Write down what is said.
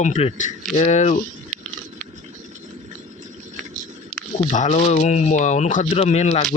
Complete. এর খুব ভালো এবং অনুখাদ্যটা মেন লাগবে।